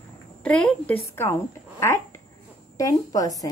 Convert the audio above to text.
Trade discount at 10%.